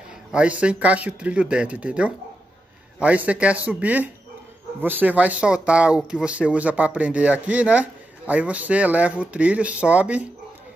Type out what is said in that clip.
Aí você encaixa o trilho dentro, entendeu? Aí você quer subir, você vai soltar o que você usa para prender aqui, né? Aí você eleva o trilho, sobe.